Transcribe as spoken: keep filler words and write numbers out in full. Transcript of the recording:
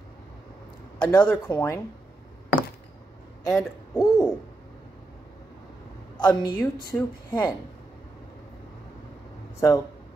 Another coin. And, ooh, a Mewtwo pin. So,